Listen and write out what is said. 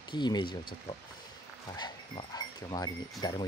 きいイメージをちょっと、はい、まあ今日周りに誰も